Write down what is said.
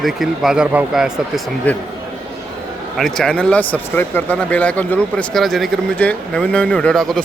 देखील बाजारभाव काय असतात ते समजेल. आणि चॅनलला सबस्क्राईब करताना बेल आयकॉन जरूर प्रेस करा, जेणेकरून मी जे नवीन नवीन व्हिडिओ टाकतो.